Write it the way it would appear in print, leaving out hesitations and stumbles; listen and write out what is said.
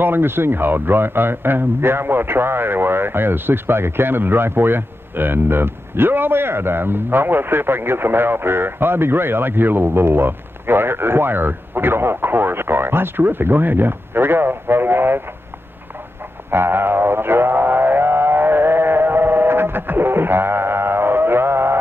Calling to sing How Dry I Am. Yeah, I'm going to try anyway. I got a six-pack of Canada Dry for you, and you're on the air, Dan. I'm going to see if I can get some help here. Oh, that'd be great. I'd like to hear a little choir. We'll get a whole chorus going. Oh, that's terrific. Go ahead, yeah. Here we go. Ready, guys? How dry I am. How dry.